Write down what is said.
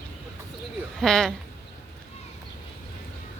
হ্যাঁ।